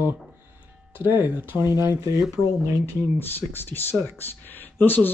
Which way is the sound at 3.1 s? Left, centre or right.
Left.